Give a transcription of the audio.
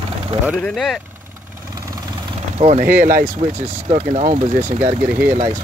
But other than that, oh, and the headlight switch is stuck in the on position. Got to get a headlight